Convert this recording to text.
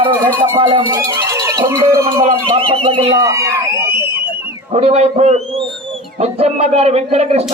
వేటపాలెం, చుండూరు మండలం, బాపట్ల జిల్లా. కుడివైపు బుజ్జమ్మ గారి వెంకటకృష్ణ.